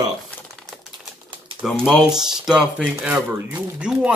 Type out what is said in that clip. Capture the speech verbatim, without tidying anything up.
The most stuffing ever. You, you want.